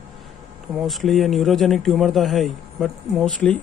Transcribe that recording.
तो मोस्टली ये neurogenic tumour तो है ही, बट मोस्टली।